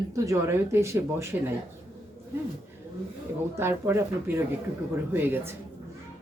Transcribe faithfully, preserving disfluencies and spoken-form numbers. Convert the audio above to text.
তো জরায়ুতে এসে বসে নাই, হ্যাঁ, এবং তারপরে আপনার পিরিয়ড একটু একটু করে হয়ে গেছে।